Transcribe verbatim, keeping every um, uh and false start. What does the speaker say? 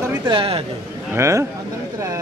हैं?